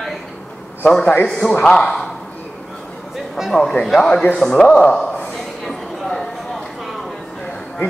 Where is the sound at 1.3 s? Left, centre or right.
Centre.